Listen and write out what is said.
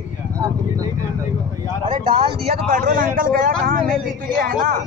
अरे डाल दिया तो पेट्रोल अंकल गया कहाँ? मेन चीज तो ये है ना।